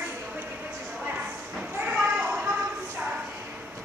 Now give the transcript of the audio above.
The Wicked Witch of the West. Where do I go? How do we start?